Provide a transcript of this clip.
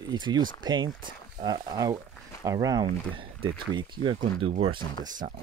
If you use paint around the tweak, you are going to worsen the sound.